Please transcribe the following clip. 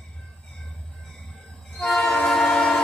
(no speech)